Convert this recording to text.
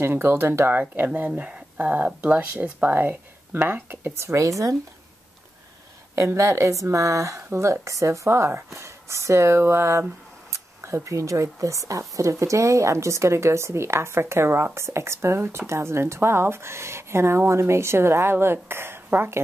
In Golden Dark, and then blush is by MAC, it's Raisin. And that is my look so far. So hope you enjoyed this outfit of the day. I'm just going to go to the Africa Rocks Expo 2012, and I want to make sure that I look rocking.